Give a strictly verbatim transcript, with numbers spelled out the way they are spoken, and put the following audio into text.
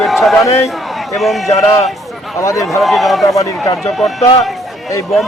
শুভেচ্ছা জানাই এবং যারা আমাদের ভারতীয় জনতা পার্টির কার্যকর্তা এই বম।